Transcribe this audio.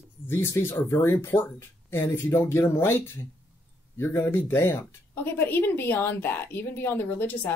These feasts are very important, and if you don't get them right, you're going to be damned. Okay, but even beyond that, even beyond the religious